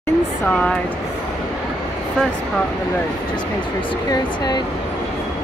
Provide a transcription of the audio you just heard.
Inside, first part of the Louvre, just been through security.